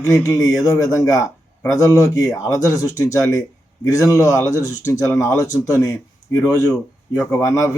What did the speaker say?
వీటిని ఏదో విధంగా ప్రజల్లోకి అలజడి సృష్టించాలి, గిరిజనుల్లో అలజడి సృష్టించాలన్న ఆలోచనతోని ఈరోజు ఈ యొక్క